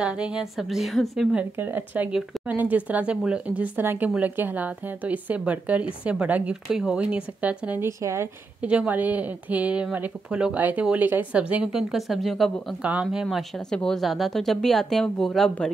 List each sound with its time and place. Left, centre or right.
0.0 s speech: centre
1.6 s speech: right
3.8 s speech: right
6.5 s speech: centre
7.8 s speech: right
8.5 s speech: centre
11.3 s speech: centre
12.8 s speech: centre
13.4 s speech: centre